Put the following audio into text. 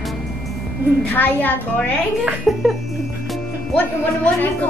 Taya goreng? What do you call